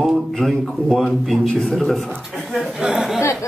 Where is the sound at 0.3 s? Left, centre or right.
Centre.